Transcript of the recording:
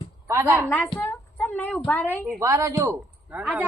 પાછા. ઘરના છે, ચમ નહીં ઊભા રહી? ઉભા રહેજો. ના, ના.